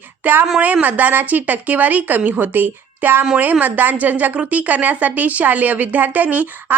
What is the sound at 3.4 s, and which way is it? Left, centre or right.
A woman's voice, right.